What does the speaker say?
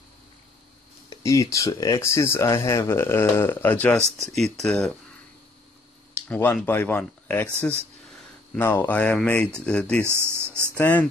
Each axis I have adjust it one by one axis. Now I have made this stand.